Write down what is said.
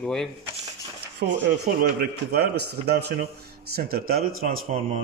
Wave. Full wave rectifier باستخدام شنو؟ Center tap transformer.